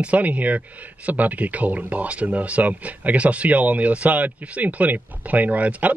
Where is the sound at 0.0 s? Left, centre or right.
Right.